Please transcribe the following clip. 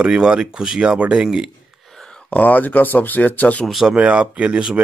पारिवारिक खुशियां बढ़ेंगी। आज का सबसे अच्छा शुभ समय आपके लिए सुबह।